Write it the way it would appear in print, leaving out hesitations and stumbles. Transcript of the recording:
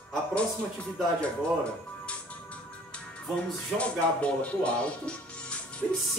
A próxima atividade agora, vamos jogar a bola para o alto, bem